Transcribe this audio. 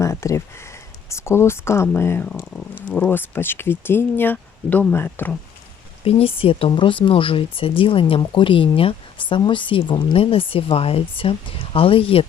З колосками в розпач квітіння до метру. Пенісетум розмножується діленням коріння, самосівом не насівається, але є